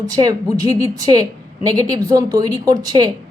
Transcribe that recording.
বুঝিয়ে দিচ্ছে, negative zone তৈরি করছে।